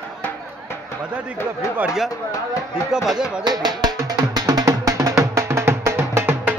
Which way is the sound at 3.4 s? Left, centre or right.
Right.